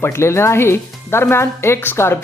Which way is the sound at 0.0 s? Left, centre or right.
Left.